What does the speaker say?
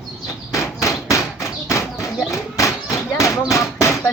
ยายบ่มักเผ็ดปาน